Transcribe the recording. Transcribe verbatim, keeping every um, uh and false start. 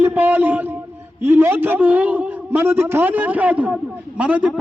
వెళ్ళిపోవాలి. ఈ లోకము మనది కానే కాదు, మనది.